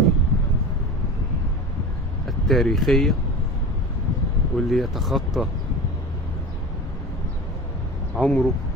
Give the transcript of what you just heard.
التاريخية واللي يتخطى عمره.